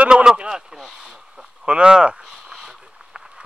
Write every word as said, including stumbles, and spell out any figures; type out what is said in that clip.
ولا هناك هناك هناك.